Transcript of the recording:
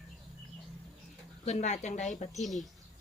เพิ่นว่าจังใดบัดที่นี่